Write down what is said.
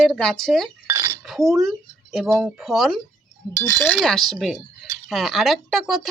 গাছে ফুল এবং ফল দুটোই আসবে। হ্যাঁ, আর একটা কথা।